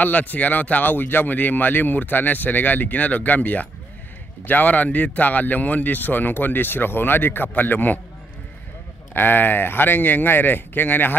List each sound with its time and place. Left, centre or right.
0.0 s speech: left
9.1 s speech: left